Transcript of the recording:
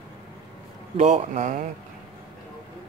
ដកនឹង